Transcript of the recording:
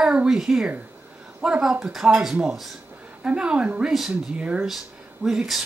Are we here? What about the cosmos? And now in recent years, we've